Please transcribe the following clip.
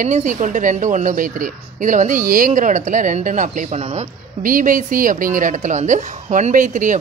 N is equal to 2 1/3. இதில் வந்து ஏங்கிற இடத்துல 2ன்னு அப்ளை பண்ணணும். B by C அப்படிங்கிற இடத்துல வந்து 1/3.